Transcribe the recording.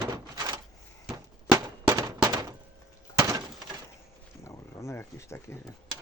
Nałożone jakieś takie.